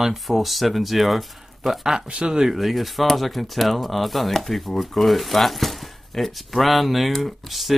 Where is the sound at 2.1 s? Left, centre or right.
Right.